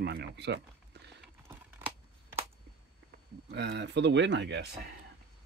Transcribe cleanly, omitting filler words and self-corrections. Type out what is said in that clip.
Manual. So, for the win, I guess.